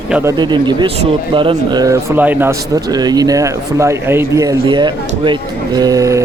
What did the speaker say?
Ya da dediğim gibi Suudların Flynas'tır. Yine Fly ADL diye Kuveyt.